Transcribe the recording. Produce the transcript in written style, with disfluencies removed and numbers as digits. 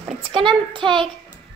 But it's gonna take